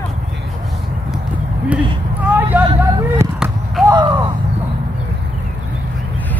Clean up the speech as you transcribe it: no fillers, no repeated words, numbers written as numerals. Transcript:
Aïe aïe aïe, oui. Oh.